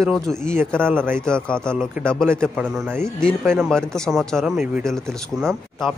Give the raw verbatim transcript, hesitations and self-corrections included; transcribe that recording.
రోజు ఈ ఎకరాల రైతుల ఖాతాల్లోకి డబ్బులైతే పడనున్నాయి. దీనిపైన మరింత సమాచారం ఈ వీడియోలో తెలుసుకుందాం. టాపిక్.